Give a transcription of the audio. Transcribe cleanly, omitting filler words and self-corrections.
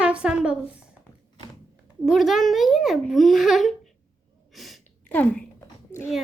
Have some bubbles. Buradan da yine bunlar. Tamam. Yani.